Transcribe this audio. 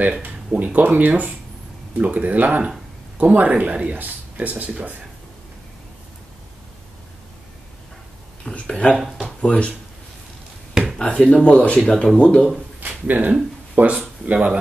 Unicornios, lo que te dé la gana. ¿Cómo arreglarías esa situación? Esperar, pues haciendo un modo a todo el mundo. Bien, pues le vas